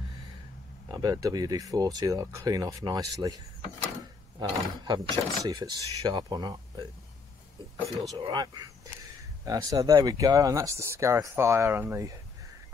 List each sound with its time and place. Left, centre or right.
0.9 s speech: centre
4.4 s speech: centre
8.2 s speech: centre